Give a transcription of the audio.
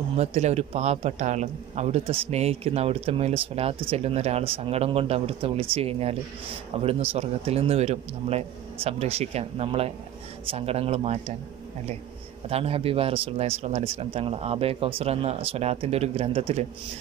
ഉമ്മത്തിലെ ഒരു പാവപ്പെട്ട ആൾ, അവിടുത്തെ സ്നേഹിക്കുന്ന, അവിടുത്തെ മേലെ സ്വലാത്ത് ചെല്ലുന്ന ഒരാൾ സങ്കടം കൊണ്ട് അവിടുത്തെ വിളിച്ചു കഴിഞ്ഞാൽ അവിടുന്ന് സ്വർഗത്തിൽ നിന്ന് വരും നമ്മളെ സംരക്ഷിക്കാൻ, നമ്മളെ സങ്കടങ്ങൾ മാറ്റാൻ, അല്ലേ? അതാണ് ഹബീബ റസൂലുള്ളാഹി സ്വല്ലല്ലാഹു അലൈഹി വസല്ലം തങ്ങൾ ആബെ കൗസർ എന്ന സ്വലാത്തിന്റെ ഒരു ഗ്രന്ഥത്തിൽ.